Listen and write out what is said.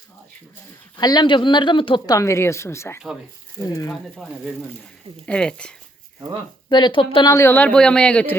Halil amca, bunları da mı toptan veriyorsun sen? Tabii. Öyle tane tane vermem yani. Evet. Tamam. Böyle toptan alıyorlar, boyamaya götürüyorlar.